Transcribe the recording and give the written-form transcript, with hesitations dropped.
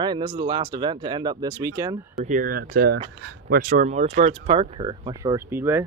All right, and this is the last event to end up this weekend. We're here at Westshore Motorsports Park, or Westshore Speedway.